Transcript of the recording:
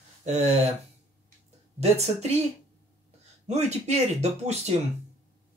DC3. Ну и теперь, допустим,